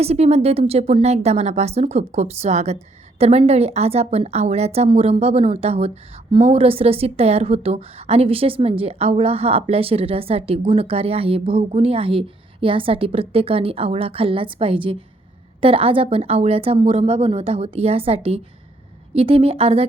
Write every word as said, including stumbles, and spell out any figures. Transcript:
रेसिपीमध्ये तुमचे पुन्हा एकदा मनापासून खूप खूप स्वागत. तर मंडळी, आज आपण आवळ्याचा मुरंबा बनवत आहोत. मऊ रसरशीत तयार होतो आणि विशेष म्हणजे आवळा हा आपल्या शरीरासाठी गुणकारी आहे, बहुगुणी आहे. यासाठी प्रत्येकाने आवळा खाल्लाच पाहिजे. तर आज आपण आवळ्याचा मुरंबा बनवत आहोत. यासाठी इथे मी अर्धा